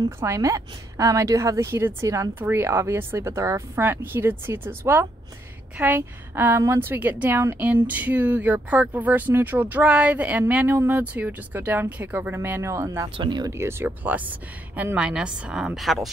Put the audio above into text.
Climate. I do have the heated seat on 3, obviously, but there are front heated seats as well. Okay, once we get down into your park, reverse, neutral, drive, and manual mode, so you would just go down, kick over to manual, and that's when you would use your plus and minus paddle.